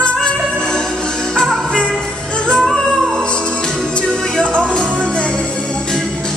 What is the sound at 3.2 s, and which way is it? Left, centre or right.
Music, left.